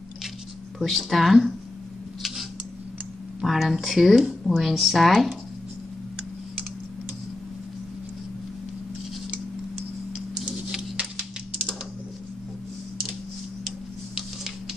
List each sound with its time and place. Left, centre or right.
0.7 s speech: centre
3.4 s speech: centre
10.4 s music: centre
13.7 s tick-tock: centre